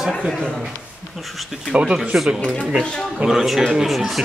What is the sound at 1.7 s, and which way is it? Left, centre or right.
Speech, centre.